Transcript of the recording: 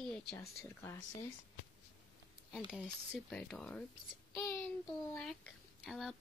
You adjust to the glasses. And they're super adorbs and black. I love.